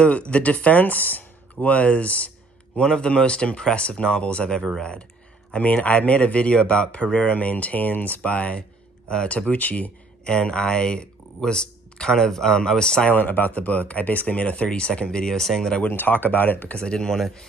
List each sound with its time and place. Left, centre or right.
0.0 s speech: left
2.8 s speech: centre
5.8 s speech: left
10.2 s speech: centre
13.1 s speech: left; by 15.7 s centre
15.9 s speech: left
16.8 s speech: centre